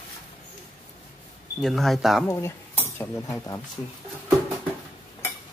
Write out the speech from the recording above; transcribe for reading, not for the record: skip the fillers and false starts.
Nhân 28 không nhé, chọn nhân 28 C.